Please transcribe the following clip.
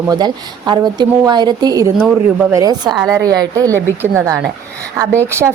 മുതൽ 63,200 രൂപ വരെ സാലറി ആയിട്ട് ലഭിക്കുന്നതാണ്. അപേക്ഷാ.